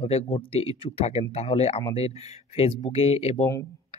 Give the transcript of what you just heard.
ঘুরতে ইচ্ছুক থাকেন তাহলে আমাদের ফেসবুকে এবং।